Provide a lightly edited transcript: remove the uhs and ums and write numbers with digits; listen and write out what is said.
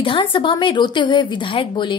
विधानसभा में रोते हुए विधायक बोले।